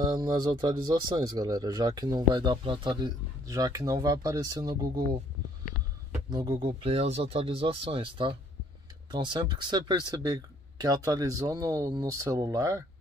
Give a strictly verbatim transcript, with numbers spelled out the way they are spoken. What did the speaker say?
Nas atualizações, galera, já que não vai dar para atualizar, já que não vai aparecer no Google no Google Play as atualizações, tá? Então sempre que você perceber que atualizou no, no celular,